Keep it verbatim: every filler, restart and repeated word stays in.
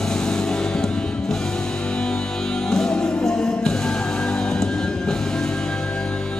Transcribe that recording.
Live and let die.